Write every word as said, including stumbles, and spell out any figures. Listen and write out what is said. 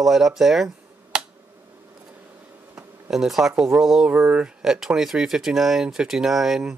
Light up there. And the clock will roll over at twenty-three fifty-nine fifty-nine.